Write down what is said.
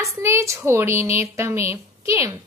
છોડીને તમે કેમ?